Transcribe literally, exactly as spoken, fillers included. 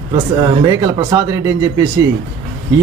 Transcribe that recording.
ప్రస మేకల ప్రసాద్ రెడ్డి అని చెప్పేసి.